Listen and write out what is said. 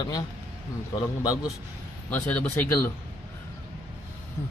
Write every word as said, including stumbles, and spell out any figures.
Ya, hmm, kolongnya bagus, masih ada bersegel loh.